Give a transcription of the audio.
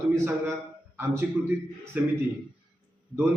तुम्ही सांगा, आमची कृती समिती दोन.